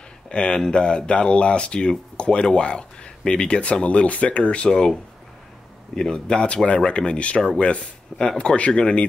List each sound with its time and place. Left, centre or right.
0.3 s speech: left
4.6 s speech: centre
5.9 s speech: left